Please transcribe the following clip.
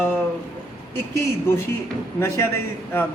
21 دوشی نشیاں دے۔